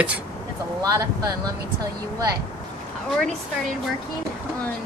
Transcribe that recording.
It's a lot of fun, let me tell you what. I already started working on